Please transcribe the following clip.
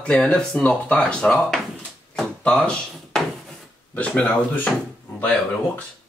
ليها نفس النقطة 10 13 باش ما نعاودوش نضيعو الوقت.